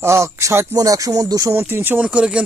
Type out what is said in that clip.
60 মন, 100 মন, 200 মন, 300 মন করে কিন্তু।